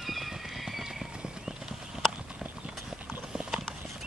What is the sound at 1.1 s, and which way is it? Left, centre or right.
Clip-clop, centre.